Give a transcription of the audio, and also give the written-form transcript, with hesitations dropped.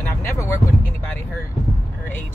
And I've never worked with anybody her age.